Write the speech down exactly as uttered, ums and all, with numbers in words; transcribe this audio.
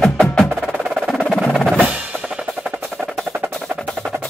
(no speech)